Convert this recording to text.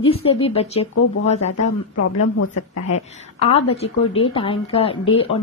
जिससे भी बच्चे को बहुत ज़्यादा प्रॉब्लम हो सकता है। आप बच्चे को डे टाइम का डे और